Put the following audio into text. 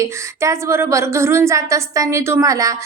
त्याचबरोबर घरून जात असताना तुम्हाला.